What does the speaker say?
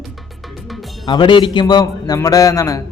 അവിടെ ഇരിക്കുമ്പോൾ നമ്മുടെ എന്താണ്